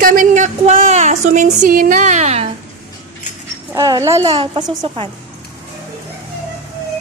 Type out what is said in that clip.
Kamin nga kwa, suminsina. Oh, Lala, pasusukan.